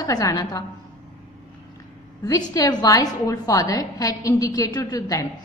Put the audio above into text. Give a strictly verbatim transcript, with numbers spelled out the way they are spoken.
खजाना था, which their wise old father had indicated to them.